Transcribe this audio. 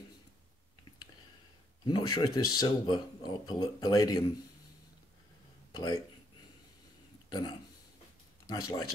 I'm not sure if there's silver or palladium plate. Don't know. Nice lighter.